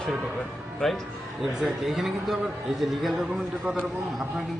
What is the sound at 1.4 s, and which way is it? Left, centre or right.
A man's voice, centre.